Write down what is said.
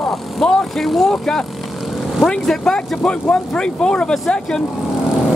Marky Walker brings it back to 0.134 of a second.